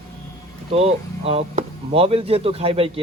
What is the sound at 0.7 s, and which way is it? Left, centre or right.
A man's voice, right.